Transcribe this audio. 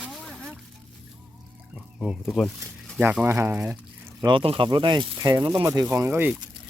โอ้ทุกคนอยากมาหา เราต้องขับรถให้แถมต้องมาถือของให้เขาอีก